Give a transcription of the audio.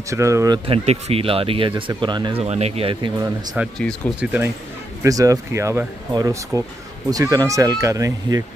Natural और authentic feel आ रही है, जैसे पुराने ज़माने की। I think उन्होंने हर चीज़ को उसी तरह ही प्रिजर्व किया हुआ है और उसको उसी तरह सेल कर रहे हैं। ये।